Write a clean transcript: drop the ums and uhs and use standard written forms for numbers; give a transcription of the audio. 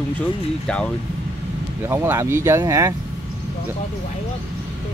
Sung sướng như trời. Rồi không có làm gì hết trơn hả? Coi tôi quậy quá.